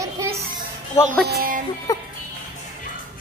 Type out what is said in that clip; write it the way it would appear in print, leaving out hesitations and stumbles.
What was? And.